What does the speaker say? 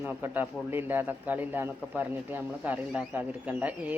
നോക്കട്ടോ. പുള്ളിയില്ല തക്കാളി ഇല്ല എന്നൊക്കെ പറഞ്ഞിട്ട് നമ്മൾ കറി ഉണ്ടാക്കാതിരിക്കണ്ട. ഈ